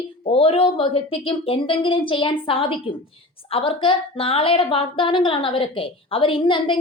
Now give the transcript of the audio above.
ഓരോ വ്യക്തിക്കും എന്തെങ്കിലും ചെയ്യാൻ സാധിക്കും. അവർക്ക് നാളെയുടെ വാഗ്ദാനങ്ങളാണ് അവരൊക്കെ. അവർ ഇന്ന് എന്തെങ്കിലും.